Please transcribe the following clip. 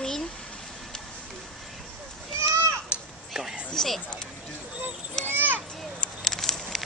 Go ahead. Say it.